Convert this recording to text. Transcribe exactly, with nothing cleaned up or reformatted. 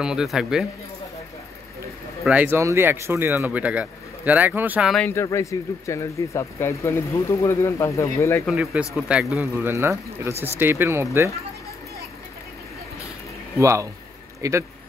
মধ্যে থাকবে, price only একশো নিরানব্বই টাকা। যারা এখনও শাহানা এন্টারপ্রাইজ ইউটিউব চ্যানেলটি সাবস্ক্রাইব করেনি, দ্রুত করে দেবেন, পাশে বেল আইকনটি প্রেস করতে একদমই ভুলবেন না। এটা হচ্ছে স্টেপের মধ্যে, ওয়াও, এটা।